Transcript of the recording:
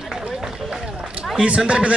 ಈ ಸಂದರ್ಭದಲ್ಲಿ.